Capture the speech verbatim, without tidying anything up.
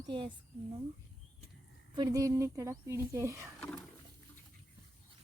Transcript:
చేసుకున్నాం. ఇప్పుడు దీన్ని ఇక్కడ ఫిడి చేయాలి.